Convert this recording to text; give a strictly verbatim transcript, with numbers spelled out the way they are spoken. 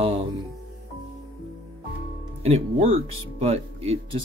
Um, and it works, but it just